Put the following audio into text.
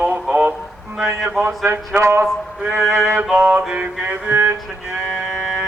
Духом, нині повсякчас і на віки вічні.